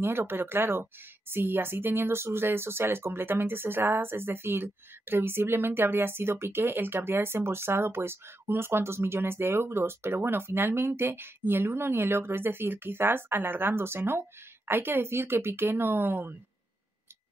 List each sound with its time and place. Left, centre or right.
0.0 s speech: right